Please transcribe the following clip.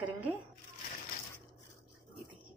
करेंगे। ये देखिए।